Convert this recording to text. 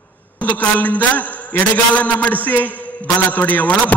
ಒಂದು ಕಾಲಿನಿಂದ ಎಡಗಾಲನ್ನು ಮಡಿಸಿ ಬಲ ತೊಡೆಯ ಒಳ.